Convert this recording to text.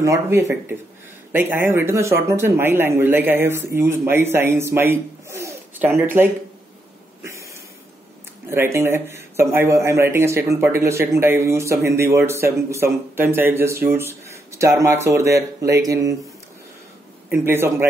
Not be effective. Like I have written the short notes in my language, like I have used my science, my standards, like writing some, I'm writing a statement, particular statement, I have used some Hindi words, sometimes I have just used star marks over there, like in place of